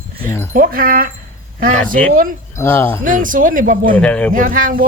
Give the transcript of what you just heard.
65 50 10 นี่บ่บน เออ บน แนวทางบ